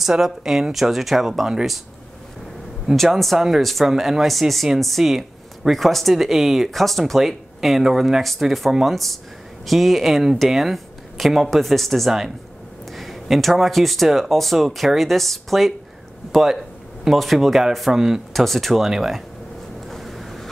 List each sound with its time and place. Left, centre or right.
0.0 s speech: centre
2.9 s speech: centre
19.9 s vehicle: centre